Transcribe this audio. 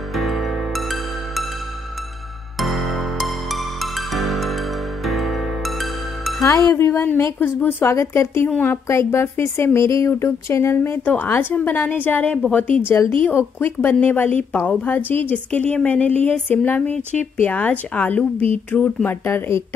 Hi everyone, मैं खुशबू स्वागत करती हूँ आपका एक बार फिर से मेरे यूट्यूब चैनल में। तो आज हम बनाने जा रहे हैं बहुत ही जल्दी और क्विक बनने वाली पाव भाजी, जिसके लिए मैंने ली है शिमला मिर्ची, प्याज, आलू, बीटरूट, मटर, एक।